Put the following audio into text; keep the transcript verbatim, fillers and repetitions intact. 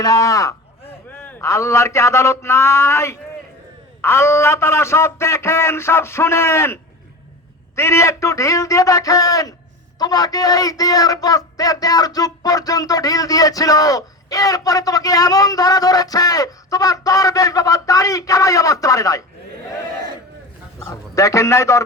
না? আল্লাহর কি আদালত নাই? আল্লাহ তাআলা সব দেখেন, সব শুনেন। তিনি একটু ঢিল দিয়ে দেখেন। তোমাকে এই দিয়ের বস্তে দেওয়ার যুগ পর্যন্ত ঢিল দিয়েছিল, এরপরে তোমাকে এমন ধরা ধরেছে তোমার দরবেশ বাবা দাড়ি কামাইয়া বাঁচতে পারে নাই। দেখেন নাই? দরবেশ।